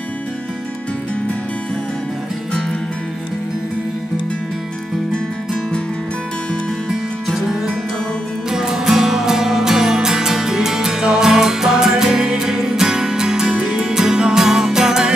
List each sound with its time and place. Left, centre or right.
8.5 s music: centre